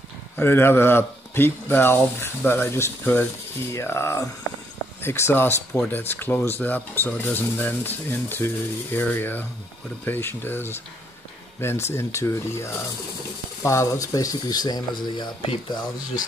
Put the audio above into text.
I didn't have a PEEP valve, but I just put the exhaust port that's closed up so it doesn't vent into the area where the patient is. Vents into the bottle. It's basically the same as the PEEP valve. It's just